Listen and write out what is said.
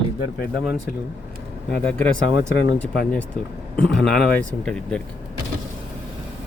ఇద్దరు పెద్ద మనుషులు నా దగ్గర సంవత్సరం నుంచి పనిచేస్తారు. మా నాన్న వయసు ఉంటుంది ఇద్దరికి.